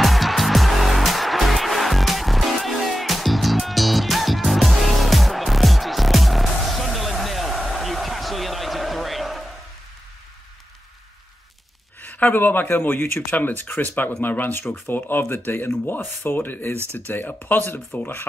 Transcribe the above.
Hi everyone, welcome back to my YouTube channel. It's Chris back with my Rant Stroke Thought of the Day, and what a thought it is today. A positive thought, a